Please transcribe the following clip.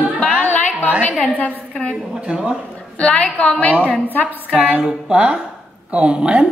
Lupa like, komen, dan subscribe. Jangan lupa. Like, komen, dan subscribe. Jangan lupa komen.